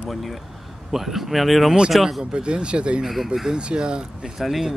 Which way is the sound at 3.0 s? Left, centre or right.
Centre.